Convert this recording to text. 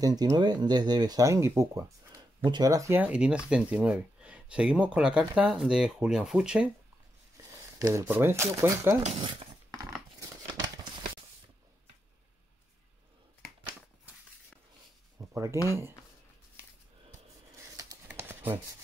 79 desde Besain, Guipúzcoa. Muchas gracias, Irina 79. Seguimos con la carta de Julián Fuche, desde el Provencio, Cuenca. Vamos por aquí. Bueno.